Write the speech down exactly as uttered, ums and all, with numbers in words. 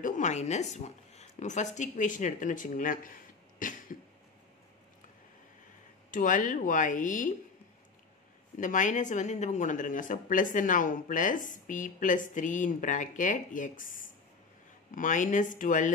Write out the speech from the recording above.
To minus one. நம்ம first equation எடுத்தோன்னு வச்சுங்களேன், டுவெல் ஒய், இந்த மைனஸ் வந்து இந்த பக்கம் கொண்டு வந்துருங்க. ஸோ ப்ளஸ் என்ன ஆகும்? Plus p plus three in bracket x minus twelve.